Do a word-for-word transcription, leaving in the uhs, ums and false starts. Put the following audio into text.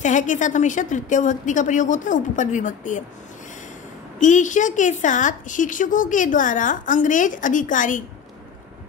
सह के साथ हमेशा तृतीय विभक्ति का प्रयोग होता है, उपपद विभक्ति है। ईर्ष्या के साथ शिक्षकों के द्वारा अंग्रेज अधिकारी।